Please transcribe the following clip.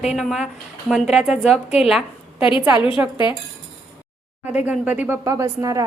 नमा मंत्राचा जप केला तरी चालू शकते. मध्ये गणपती बाप्पा बसणार.